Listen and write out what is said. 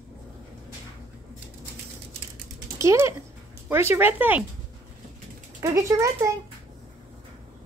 Get it. Where's your red thing? Go get your red thing.